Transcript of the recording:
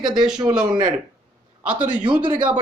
దేశంలో ఉన్నాడు. అతడు యూదుడు కాబట్టి.